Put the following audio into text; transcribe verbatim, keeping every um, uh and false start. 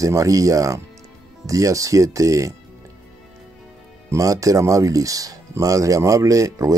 De María, día siete. Mater Amabilis, Madre amable, ruega.